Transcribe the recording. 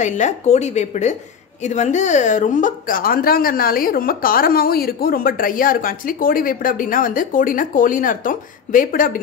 இல்லை கோடி வேப்புடு. இது வந்து ரொம்ப ஆந்திராங்கிறனாலேயே ரொம்ப காரமாகவும் இருக்கும், ரொம்ப ட்ரையாக இருக்கும். ஆக்சுவலி கோடி வேப்புடு அப்படின்னா வந்து கோடினா கோழின்னு அர்த்தம், வேப்புடு அப்படின்னா.